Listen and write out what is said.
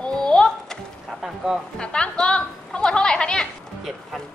โอ้ ขาตั้งกล้อง ขาตั้งกล้อง ทั้งหมดเท่าไหร่คะเนี่ย 7,000